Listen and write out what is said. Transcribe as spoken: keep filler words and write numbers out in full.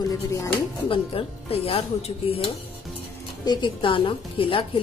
छोले बिरयानी बनकर तैयार हो चुकी है। एक एक दाना खिला खिला।